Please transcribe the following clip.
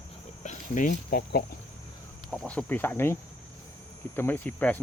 Ni pokok hok Pok Supi sak ni. Kito ambik sipe.